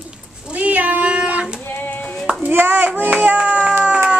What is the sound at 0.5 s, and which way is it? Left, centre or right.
Cat, right.